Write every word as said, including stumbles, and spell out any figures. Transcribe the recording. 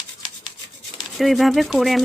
তো এইভাবে করে আমি।